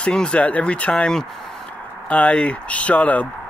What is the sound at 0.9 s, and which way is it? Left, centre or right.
Speech, centre.